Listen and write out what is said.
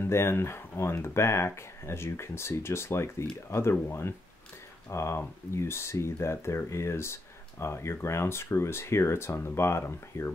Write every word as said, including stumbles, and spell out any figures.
And then on the back, as you can see, just like the other one, um, you see that there is, uh, your ground screw is here, it's on the bottom here.